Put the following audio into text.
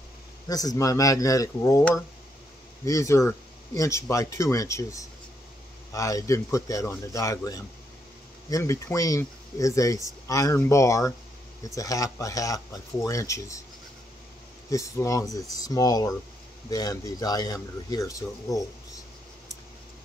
This is my magnetic roller. These are inch by 2 inches. I didn't put that on the diagram. In between is a iron bar. It's a half by half by 4 inches, just as long as it's smaller than the diameter here, so it rolls.